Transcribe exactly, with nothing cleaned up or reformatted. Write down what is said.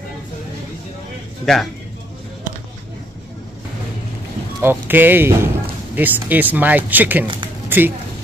Da. Okay, this is my chicken tikka.